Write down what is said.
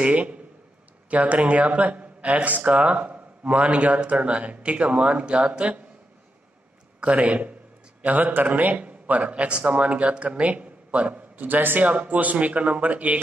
क्या करेंगे आप, x का मान ज्ञात करना है, ठीक है, मान ज्ञात करें या फिर करने पर, x का मान ज्ञात करने पर। तो जैसे आपको समीकरण नंबर 1।